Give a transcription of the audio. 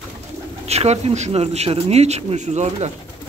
Çıkartayım şunları dışarı. Niye çıkmıyorsunuz abiler?